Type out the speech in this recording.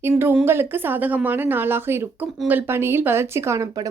இன்று உங்களுக்கு சாதகமான நாளாக இருக்கும். உங்கள் பணியில் வளர்ச்சி காணப்படும்.